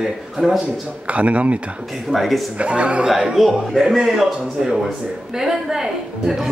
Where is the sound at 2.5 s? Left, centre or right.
Right.